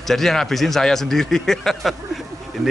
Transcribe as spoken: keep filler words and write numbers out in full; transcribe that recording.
Jadi yang habisin saya sendiri. Ini.